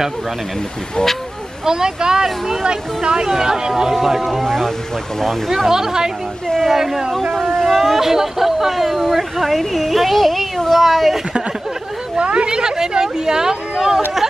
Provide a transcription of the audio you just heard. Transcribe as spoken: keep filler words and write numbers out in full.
Kept running into people. Oh my god, we like saw you. Yeah, I was like, oh my god, this is like the longest. We were all hiding there. I know. Oh my god. We were hiding. I hate you guys. Why? You didn't have any idea? No.